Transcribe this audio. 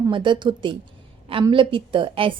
मदत होते. आम्लपित्त.